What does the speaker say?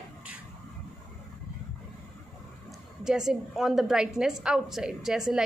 जैसे on the brightness outside, जैसे।